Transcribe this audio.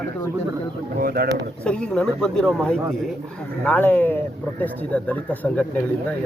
Sir, ಈಗ ನನಗೆ ಬಂದಿರೋ ಮಾಹಿತಿ, ನಾಳೆ ಪ್ರೊಟೆಸ್ಟ್ ಇದೆ ದಲಿತ ಸಂಘಟನೆಗಳಿಂದ.